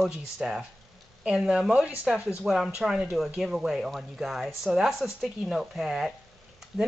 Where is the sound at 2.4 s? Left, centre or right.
Centre.